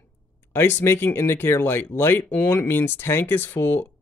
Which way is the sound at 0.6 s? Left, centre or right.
Left.